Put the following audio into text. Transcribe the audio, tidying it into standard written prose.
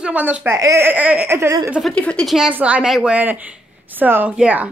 Gonna win this bet. It's a 50-50 chance that I may win. So, yeah.